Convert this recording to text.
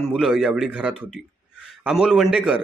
मुलं यावेळी घरात होती. अमोल वंडेकर.